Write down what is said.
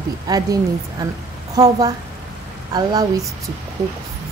Be adding it and cover, allow it to cook.